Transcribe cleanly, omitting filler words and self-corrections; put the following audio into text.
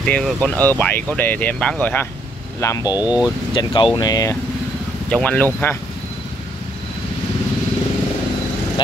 Con E7 có đề thì em bán rồi ha. Làm bộ chân cầu này cho anh luôn ha.